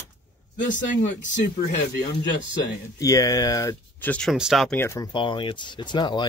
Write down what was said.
This thing looks super heavy, I'm just saying. Yeah, just from stopping it from falling, it's not light.